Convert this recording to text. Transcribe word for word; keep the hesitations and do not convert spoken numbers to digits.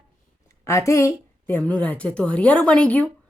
આથી તેમનું રાજ્ય તો હરિયાળું બની ગયું.